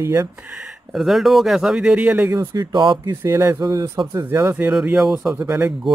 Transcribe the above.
है। रिज़ल्ट वो कैसा भी दे रही है, लेकिन उसकी टॉप की सेल है इस वक्त जो सबसे ज़्यादा सेल हो रही है वो सबसे पहले।